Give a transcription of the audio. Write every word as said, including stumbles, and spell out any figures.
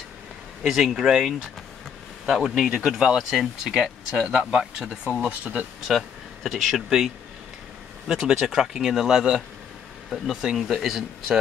Is ingrained. That would need a good valeting to get uh, that back to the full luster that uh, that it should be. A little bit of cracking in the leather, but nothing that isn't uh,